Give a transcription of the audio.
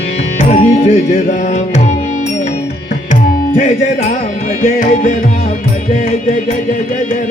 Hari Jai Jai Ram, Jai Jai Ram, Jai Jai Ram, Jai Jai Jai Jai Jai Jai.